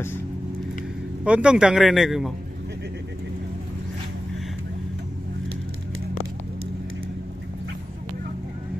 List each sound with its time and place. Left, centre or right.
1.2 s a man's voice: centre